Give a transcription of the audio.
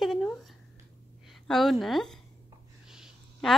కదా నువ్వు? అవునా?